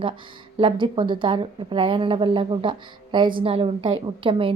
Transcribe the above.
లబ్ధి పొందుతారు. ప్రయాణాల వల్ల కూడా ప్రయోజనాలు ఉంటాయి. ముఖ్యమైన.